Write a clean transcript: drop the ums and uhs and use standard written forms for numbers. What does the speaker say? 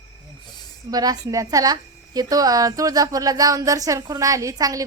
बरं असू द्या, चला. येतो. तुळजापूरला जाऊन दर्शन करून आली चांगली.